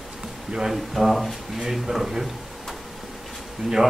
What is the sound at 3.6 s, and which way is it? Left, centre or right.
Speech, centre.